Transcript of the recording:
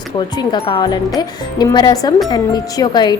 చేసుకోవచ్చు. ఇంకా కావాలంటే నిమ్మరసం అండ్ మిర్చి ఒక 8.